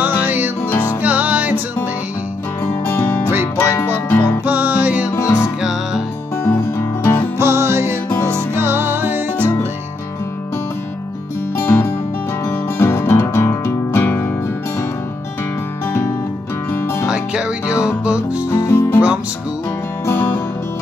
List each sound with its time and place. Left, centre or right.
0.0 s music: right
0.7 s music: left
1.0 s music: right
2.9 s music: left
4.5 s music: right
5.0 s music: left
7.3 s music: right
11.5 s music: left
17.1 s music: centre
18.7 s music: left
20.1 s music: left